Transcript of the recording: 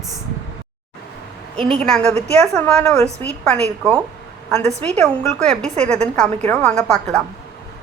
இன்றைக்கி நாங்கள் வித்தியாசமான ஒரு ஸ்வீட் பண்ணியிருக்கோம். அந்த ஸ்வீட்டை உங்களுக்கும் எப்படி செய்கிறதுன்னு காமிக்கிறோம். வாங்க பார்க்கலாம்.